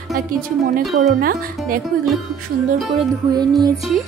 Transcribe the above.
কিছু মনে করো না। দেখো এগুলো খুব সুন্দর করে ধুয়ে নিয়েছি।